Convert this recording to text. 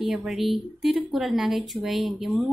வழி, திருக்குறள் நகைச்சுவை ஆகிய.